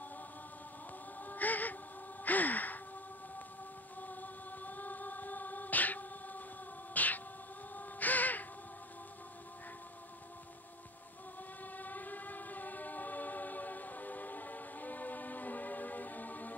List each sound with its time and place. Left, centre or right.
1.2 s music: left
2.2 s gasp: left
4.0 s music: left
7.7 s crow: left
11.7 s choir: left